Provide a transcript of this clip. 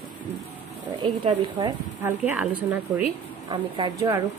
এইকেইটাৰ বিষয়ে ভালকৈ আলোচনা কৰি আমি কাৰ্য আৰু।